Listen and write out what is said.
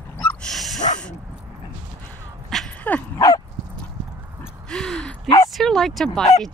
These two like to bug each